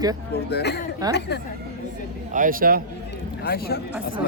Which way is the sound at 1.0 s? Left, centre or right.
Centre.